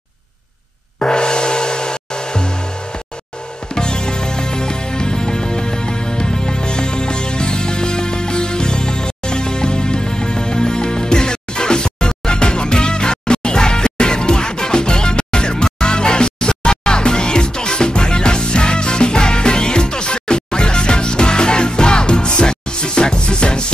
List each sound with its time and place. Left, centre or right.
0.9 s gong: left
3.7 s music: left